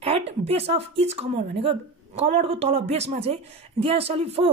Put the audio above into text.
At base of each commode भनेको कमोडको तल बेसमा चाहिँ there shall be four.